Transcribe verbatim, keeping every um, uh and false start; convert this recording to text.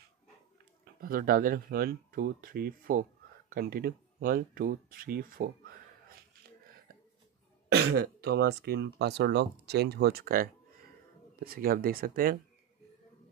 Password डाल देना one two three four, continue one two three four. तो हमारा screen password lock change हो चुका है, जैसे कि आप देख सकते हैं।